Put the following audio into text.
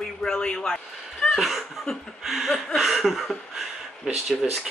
We really like. Mischievous.